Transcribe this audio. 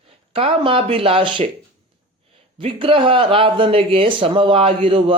ಕಾಮಾಭಿಲಾಷೆ ವಿಗ್ರಹಾರಾಧನೆಗೆ ಸಮವಾಗಿರುವ.